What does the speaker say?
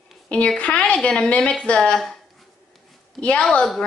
And you're kind of going to mimic the yellow.